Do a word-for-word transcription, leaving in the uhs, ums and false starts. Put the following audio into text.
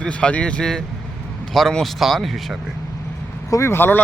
সাজিয়েছে ধর্মস্থান হিসাবে, খুবই ভালো।